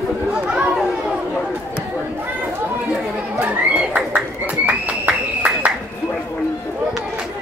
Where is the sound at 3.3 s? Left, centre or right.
Centre.